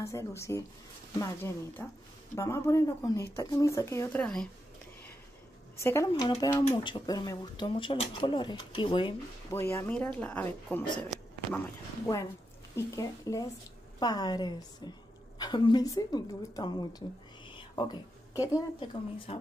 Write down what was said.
Hace lucir más llenita. Vamos a ponerlo con esta camisa que yo traje. Sé que a lo mejor no pega mucho, pero me gustó mucho los colores y voy a mirarla a ver cómo se ve. Vamos allá. Bueno, ¿y qué les parece? A mí sí me gusta mucho. Ok, ¿qué tiene esta camisa?